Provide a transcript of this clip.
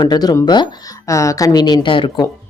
பண்ணுறது ரொம்ப கன்வீனியண்ட்டாக இருக்கும்.